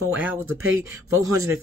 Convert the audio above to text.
4 hours to pay 400.